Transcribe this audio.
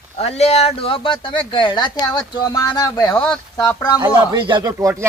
અલ્યા ડોહા, તમે ગયડા થી આવા ચોમાના બેહો સાપરામાં. અલા ભાઈ, જાતો ટોટિયા.